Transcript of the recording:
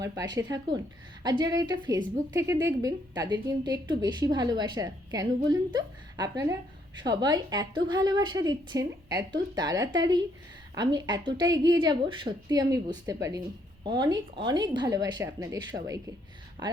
আমার পাশে থাকুন। আর যারা এটা ফেসবুক থেকে দেখবেন তাদের কিন্তু একটু বেশি ভালোবাসা। কেন বলুন তো? আপনারা সবাই এত ভালোবাসা দিচ্ছেন, এত তাড়াতাড়ি আমি এতটা এগিয়ে যাব সত্যি আমি বুঝতে পারিনি। অনেক অনেক ভালোবাসা আপনাদের সবাইকে। আর